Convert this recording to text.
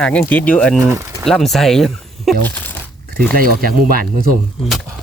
ากยังติดอยู่อันลำไส้อยู่ เดี๋ยวถือไล่ออกจากหมู่บ้านเมืองส่ง